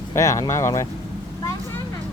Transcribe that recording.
ไปอาหารมาก่อนไป ไปให้อาหาร